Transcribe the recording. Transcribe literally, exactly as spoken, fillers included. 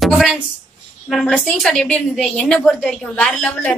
Friends, இப்போ நம்மளோட sling shot எப்படி இருந்தது? என்னை பொறுத்த வரைக்கும் வேற லெவலில்.